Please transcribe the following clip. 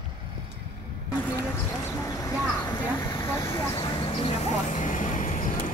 Wir jetzt erstmal? Ja, und dann wollten wir ja in der Post.